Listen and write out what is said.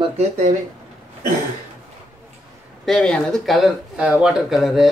நமக்கு தேவையானது colour, water colour.